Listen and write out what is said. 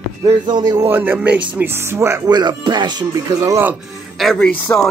There's only one that makes me sweat with a passion because I love every song.